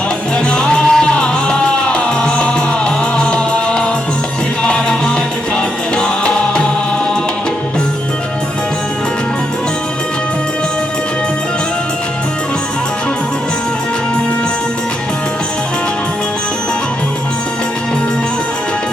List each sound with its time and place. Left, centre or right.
0.5 s music: centre
6.0 s music: centre